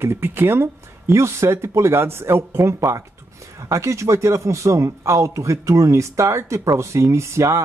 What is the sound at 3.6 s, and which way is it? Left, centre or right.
A man's voice, right.